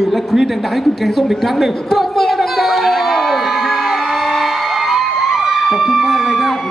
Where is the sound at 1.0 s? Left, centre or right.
Centre.